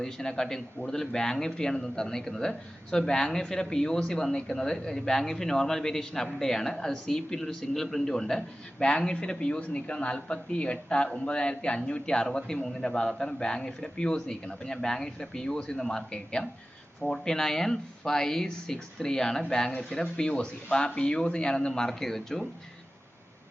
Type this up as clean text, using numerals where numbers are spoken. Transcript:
പ്രതീക്ഷനെക്കാട്ടിയും കൂടുതൽ ബാങ്ക് നിഫ്റ്റിയാണ് ഇന്ന് തന്നിരിക്കുന്നത്. സോ ബാങ്ക് നിഫ്റ്റിയുടെ POC വന്നിരിക്കുന്നത്, bank Nifty normal variation up day ആണ്. അത് CPയിൽ ഒരു സിംഗിൾ പ്രിൻറ്റും ഉണ്ട്. ബാങ്ക് നിഫ്റ്റിയുടെ POC നിൽക്കുന്നത് 9563-ന്റെ ഭാഗത്താണ് ബാങ്ക് നിഫ്റ്റിയുടെ POC നിൽക്കുന്നത്. അപ്പോൾ ഞാൻ ബാങ്ക് നിഫ്റ്റിയുടെ POC ഒന്ന് മാർക്ക് ചെയ്യാം. 49,563 ആണ് ബാങ്ക് നിഫ്റ്റിയുടെ POC. അപ്പോൾ ആ POC ഞാനൊന്ന് മാർക്ക് ചെയ്ത് വെച്ചു.